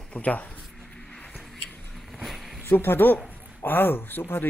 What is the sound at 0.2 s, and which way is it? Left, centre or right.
Speech, left.